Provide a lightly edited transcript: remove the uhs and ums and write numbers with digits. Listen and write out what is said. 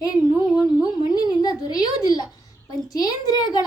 ಹೆಣ್ಣು ಹೊಣ್ಣು ಮಣ್ಣಿನಿಂದ ದೊರೆಯುವುದಿಲ್ಲ. ಪಂಚೇಂದ್ರಿಯಗಳ.